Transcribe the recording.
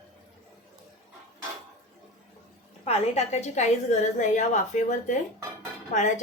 पाणी टाकायची काहीच गरज नाही, या वाफेवर ते पाण्याच्या.